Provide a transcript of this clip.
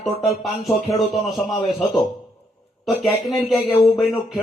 Total 500 ખેડૂતોનો સમાવેશ હતો. તો ક્યાંક ને ક્યાંક એવું બન્યું.